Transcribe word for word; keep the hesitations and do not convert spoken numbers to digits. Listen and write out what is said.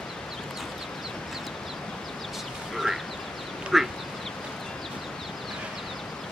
Three.